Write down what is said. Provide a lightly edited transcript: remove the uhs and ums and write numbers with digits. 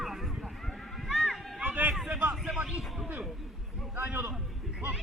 Miodek, Seba, Seba, idź do tyłu. Daj Miodo. Hop.